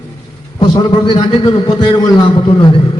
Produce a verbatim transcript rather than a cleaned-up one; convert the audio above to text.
അപ്പോസ്തല പ്രവൃത്തി രണ്ടിന്റെ മുപ്പത്തേഴ് മുതൽ നാൽപ്പത്തൊന്ന് വരെ.